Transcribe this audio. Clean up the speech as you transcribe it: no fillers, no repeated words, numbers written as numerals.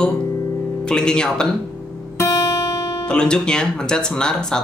Kelingkingnya open, telunjuknya mencet senar 1.